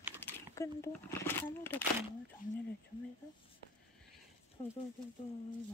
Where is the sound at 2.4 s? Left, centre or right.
Left.